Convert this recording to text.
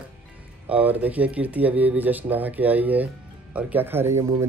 और देखिए कीर्ति अभी अभी जस्ट नहा के आई है और क्या खा रही है मुंह में।